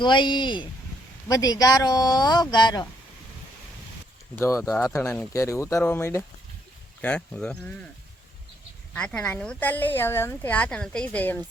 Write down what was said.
જોઈ બધી ગારો ગારો. જો તો આથણાની કેરી ઉતારવા માંડ્યા કે જો. આથણાની ઉતાર લઈએ હવે, આમથી આથણું થઈ જાય એમ.